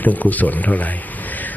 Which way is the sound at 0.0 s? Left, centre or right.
Left.